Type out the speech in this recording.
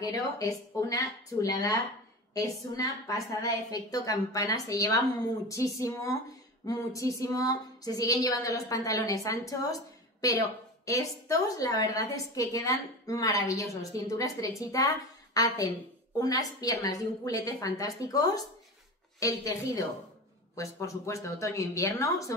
Es una chulada, es una pasada, efecto campana, se lleva muchísimo, muchísimo, se siguen llevando los pantalones anchos, pero estos la verdad es que quedan maravillosos. Cintura estrechita, hacen unas piernas y un culete fantásticos. El tejido, pues por supuesto, otoño-invierno. Son